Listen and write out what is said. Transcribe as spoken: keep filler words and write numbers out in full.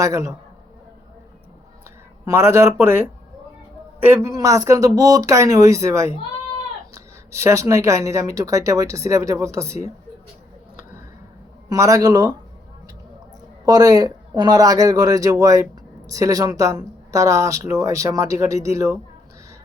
গেল। মারা যাওয়ার পরে এ মাঝখানে তো বহুত কাহিনী হয়েছে ভাই, শেষ নাই কাহিনীর, আমি একটু কাইটা বাইটা সিরা পিটা বলতাছি। মারা গেল, পরে ওনার আগের ঘরে যে ওয়াইফ, ছেলে সন্তান, তারা আসলো, আইসা মাটি কাটি দিল।